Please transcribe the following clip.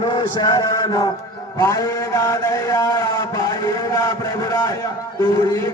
शरण पायेगा दयाळा पायेगा प्रभुराया. तोरी.